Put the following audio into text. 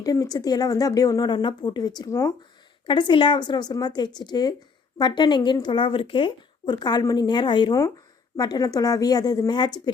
மிச்சத்தையெல்லாம் வந்து அப்படியே ஒன்றோட ஒன்றா போட்டு வச்சுருவோம். கடைசியில் அவசர அவசரமாக தைச்சிட்டு பட்டன் எங்கேன்னு தொலாவிருக்கே ஒரு 1/4 மணி நேரம் ஆயிரும். பட்டனை தொலாவி அது மேட்ச்.